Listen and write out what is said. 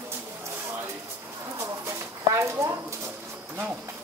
Nog allemaal verse kruiden. Nou.